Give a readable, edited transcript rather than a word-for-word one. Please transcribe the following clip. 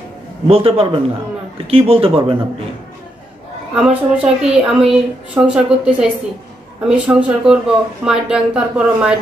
বলতে পারবেন না? তো কি বলতে পারবেন আপনি? আমার সমস্যা কি, আমি সংসার করতে চাইছি, আমি সংসার করব, মায়ের ডাং, তারপরও মায়ের।